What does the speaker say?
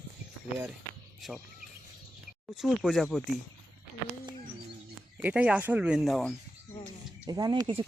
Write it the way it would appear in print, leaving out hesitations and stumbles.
রেয়ারে সব প্রচুর প্রজাপতি। এটাই আসল বৃন্দাবন। এখানে কিছু।